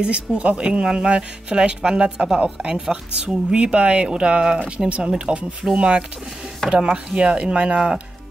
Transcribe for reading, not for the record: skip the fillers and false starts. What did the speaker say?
Ich das Buch auch irgendwann mal. Vielleicht wandert es aber auch einfach zu Rebuy oder ich nehme es mal mit auf den Flohmarkt oder mache hier in meiner